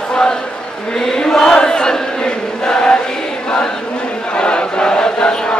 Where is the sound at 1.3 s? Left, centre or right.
Centre.